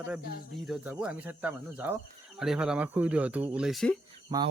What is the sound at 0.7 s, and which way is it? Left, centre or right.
Speech, centre.